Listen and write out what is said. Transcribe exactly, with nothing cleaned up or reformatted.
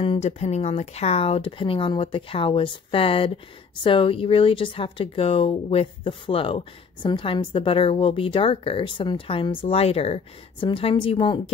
Depending on the cow, depending on what the cow was fed. So you really just have to go with the flow. Sometimes the butter will be darker, sometimes lighter. Sometimes you won't